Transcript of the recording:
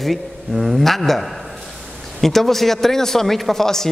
Nada. Então você já treina sua mente para falar assim: